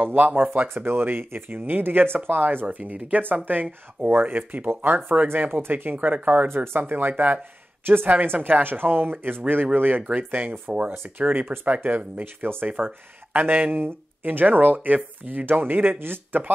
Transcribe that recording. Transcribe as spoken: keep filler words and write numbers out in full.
A lot more flexibility if you need to get supplies or if you need to get something, or if people aren't, for example, taking credit cards or something like that. Just having some cash at home is really, really a great thing for a security perspective. It makes you feel safer. And then in general, if you don't need it, you just deposit.